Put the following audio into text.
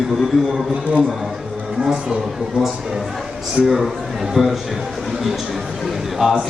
До білого батона масло, ковбаска, сир, перчик і інші. А.